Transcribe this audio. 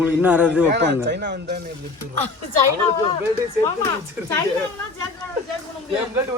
இன்னும் யாராவது வைப்பாங்க. சைனா வந்தானே. சைனாவெல்லாம் சேர்க்க முடியாது.